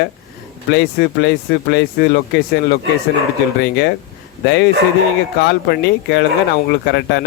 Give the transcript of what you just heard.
Place place place, location location இப்படி சொல்கிறீங்க. தயவு செய்து நீங்கள் கால் பண்ணி கேளுங்க. நான் உங்களுக்கு கரெக்டான.